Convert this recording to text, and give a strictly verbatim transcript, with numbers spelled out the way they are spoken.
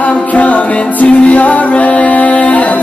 I'm coming to your rescue.